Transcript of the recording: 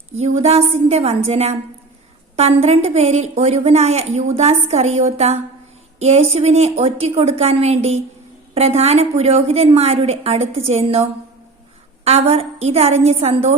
യൂദാസിന്റെ വഞ്ചന. 12 പേരിൽ ഒരുവനായ യൂദാസ് സ്കറിയോത്ത യേശുവിനെ ഒറ്റിക്കൊടുക്കാൻ വേണ്ടി പ്രധാന പുരോഹിതന്മാരുടെ അടുത്ത് ചെന്നു. അവർ ഇതറിഞ്ഞ്